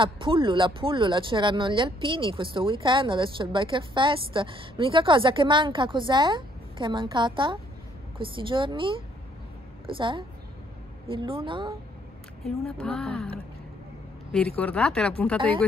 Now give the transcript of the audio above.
Pullula, pullula, c'erano gli alpini questo weekend, adesso c'è il Biker Fest. L'unica cosa che manca cos'è? Che è mancata questi giorni? Cos'è? Il Luna? Il Luna Park. Vi ricordate la puntata di